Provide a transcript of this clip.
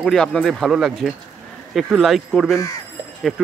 করি আপনাদের ভালো লাগছে, একটু লাইক করবেন, একটু।